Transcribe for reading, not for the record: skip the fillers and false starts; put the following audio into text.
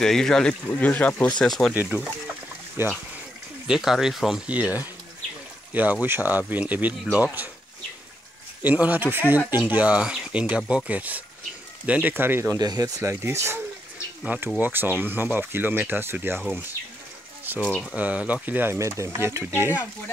The usual process what they do, yeah, they carry from here, yeah, which have been a bit blocked, in order to fill in their buckets. Then they carry it on their heads like this, now to walk some number of kilometers to their homes. So luckily I met them here today.